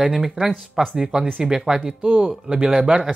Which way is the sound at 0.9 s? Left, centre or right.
Centre.